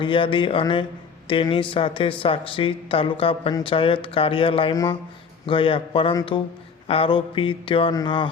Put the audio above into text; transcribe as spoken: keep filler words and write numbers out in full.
ફરિયાદી અને તેની સાથે સાક્ષી તાલુકા પંચાયત કાર્યાલયમાં ગયા, પરંતુ આરોપી ત્યાં ન.